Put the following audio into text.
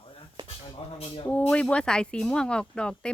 อุ้ยบัวสายสีม่วงออกดอกเต็ม